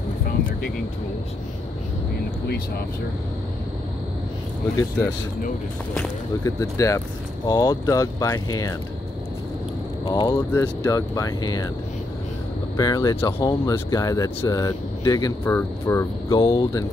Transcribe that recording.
We found their digging tools, me and the police officer. Look at this. Look at the depth. All dug by hand. All of this dug by hand. Apparently it's a homeless guy that's digging for gold and